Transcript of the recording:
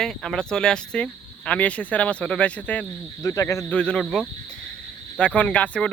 আমরা চলে আসছি, আমি এসেছি আর আমার ছোটো ভাই এসেছে, দুইটা গাছে দুইজন উঠবো। তো এখন গাছে।